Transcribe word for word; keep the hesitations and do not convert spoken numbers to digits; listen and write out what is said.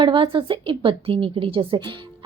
કડવાશ હશે એ બધી નીકળી જશે.